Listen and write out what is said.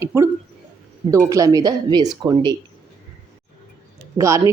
ఇప్పుడు డోక్లా మీద వేసుకోండి. గార్నిష్.